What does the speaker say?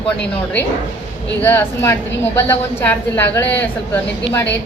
ಕೊಂಡು ನೋಡ್ರಿ. ಈಗ ಹಸು ಮಾಡ್ತೀನಿ. ಮೊಬೈಲ್ದಾಗ ಒಂದು ಚಾರ್ಜ್ ಇಲ್ಲ. ಆಗಲೇ ಸ್ವಲ್ಪ ನಿದ್ದೆ ಮಾಡಿ.